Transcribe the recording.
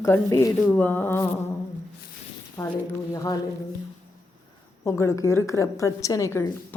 கண்டிடுவான். ஹல்லேலூயா, ஹல்லேலூயா. உங்களுக்கு இருக்கிற பிரச்சனைகள்.